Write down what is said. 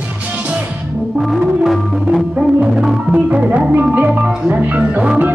Не веселиться, не грустить от разных бед в нашем доме.